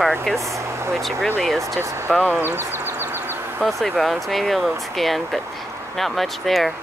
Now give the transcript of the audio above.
Carcass, which really is just bones, mostly bones, maybe a little skin, but not much there.